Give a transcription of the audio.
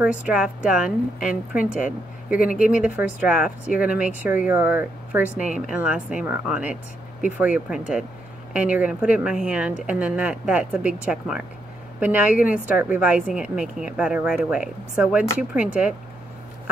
First draft done and printed, you're going to give me the first draft. You're going to make sure your first name and last name are on it before you print it. And you're going to put it in my hand, and then that's a big check mark. But now you're going to start revising it and making it better right away. So once you print it,